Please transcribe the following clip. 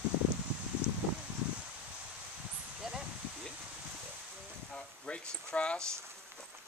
Get it? Yeah. How it breaks across.